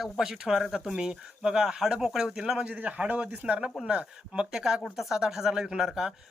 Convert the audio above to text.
उपाशी ठेवणार का तुम्ही? बघा, हाडं मोकळे होतील ना, म्हणजे त्याचे हाडं दिसणार ना पुन्हा. मग ते काय कुठं 7-8 हजारला विकणार का?